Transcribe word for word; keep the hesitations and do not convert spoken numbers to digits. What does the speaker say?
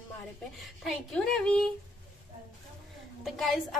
हमारे पे। Thank you Ravi. तो गाइस।